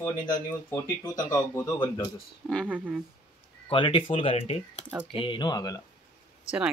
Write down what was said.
4 ನಿಂದ ನೀವು 42 ತನಕ ಹೋಗ್ಬೋದು ಒಂದು blouses. ಹ್ಞೂ ಹ್ಞೂ ಹ್ಞೂ Quality full guarantee. ಏನೂ ಆಗಲ್ಲ. ಚೆನ್ನಾಗಿದೆ.